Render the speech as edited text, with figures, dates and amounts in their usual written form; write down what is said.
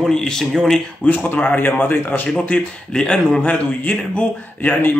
سيميوني ويسقط مع ريال مدريد أنشيلوتي، لأنهم هذو يلعبوا يعني.